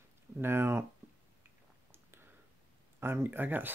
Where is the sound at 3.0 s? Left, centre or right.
Right.